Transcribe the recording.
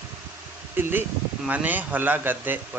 ಇಲ್ಲಿ ಮನೆ, ಹೊಲ, ಗದ್ದೆ.